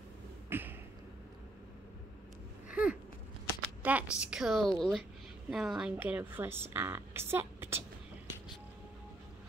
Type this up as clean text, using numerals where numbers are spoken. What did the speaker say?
Huh. That's cool. Now I'm gonna press accept.